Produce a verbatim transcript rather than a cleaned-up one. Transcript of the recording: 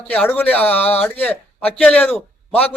అడుగులే అడిగే హక్కే లేదు మాకు.